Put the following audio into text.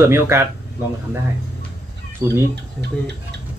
มีโอกาสลองมาทำได้ สูตรนี้ สูตรนี้